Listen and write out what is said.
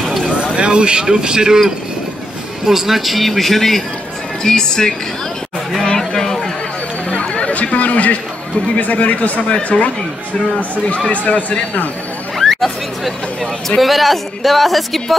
A já už dopředu označím ženy Tísek, Fialka. Připomenu, že pokud by zaběhli to samé, co loni, 17,421. Aspoň jde vás hezky.